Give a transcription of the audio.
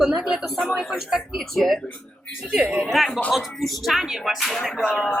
Nagle to samo jakoś tak, wiecie, się dzieje. Tak, bo odpuszczanie właśnie tego.